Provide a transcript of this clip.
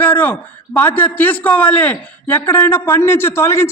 గారు బాధ్యత తీసుకోవాలి. ఎక్కడైనా పని నుంచి తొలగించి.